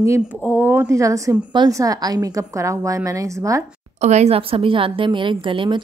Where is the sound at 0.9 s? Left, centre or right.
Right.